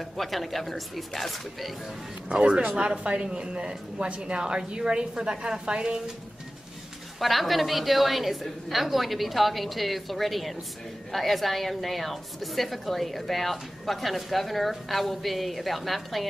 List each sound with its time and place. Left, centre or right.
0.0 s a woman's voice: centre
2.3 s a woman's voice: right
7.2 s a woman's voice: centre